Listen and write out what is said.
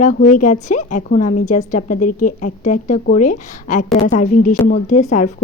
হয়ে গেছে। এখন আমি জাস্ট আপনাদেরকে একটা একটা করে একটা সার্ভিং ডিশের মধ্যে সার্ভ।